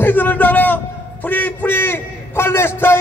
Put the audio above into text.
태그를 달아 Free Free Palestine.